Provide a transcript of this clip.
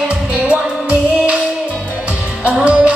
ในวันนี้ อะไร